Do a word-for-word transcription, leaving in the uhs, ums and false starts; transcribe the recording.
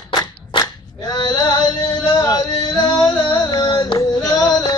يا لا لا لا لا لا لا.